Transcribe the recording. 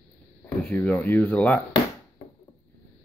Because you don't use a lot.